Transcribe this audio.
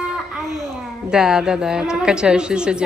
Да, это качающаяся.